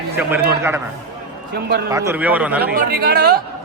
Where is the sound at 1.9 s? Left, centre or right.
Centre.